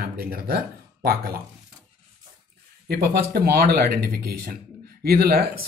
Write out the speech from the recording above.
அப்படிங்கிறத பார்க்கலாம். இப்போ first model identification. இதில்